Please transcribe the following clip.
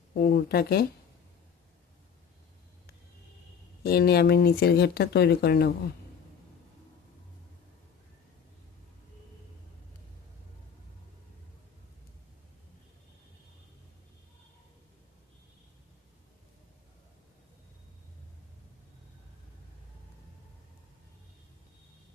উলটাকে এনে আমি নিচের ঘেরটা তৈরি করে নেব।